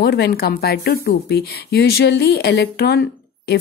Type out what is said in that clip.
When compared to 2p. Usually electron